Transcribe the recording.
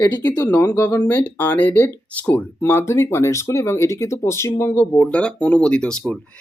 এটি কিন্তু non government unaided school, মাধ্যমিক মানের স্কুল এবং এটি কিন্তু পশ্চিমবঙ্গ বোর্ড দ্বারা অনুমোদিত স্কুল।